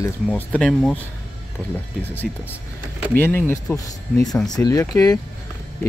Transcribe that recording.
Les mostremos pues las piececitas. Vienen estos Nissan Silvia que